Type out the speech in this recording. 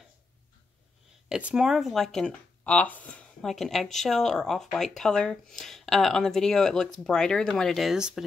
It's more of like an off, like an eggshell or off-white color. On the video, it looks brighter than what it is, but